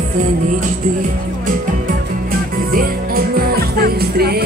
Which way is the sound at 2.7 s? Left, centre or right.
Right.